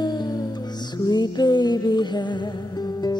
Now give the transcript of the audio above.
Sweet baby has.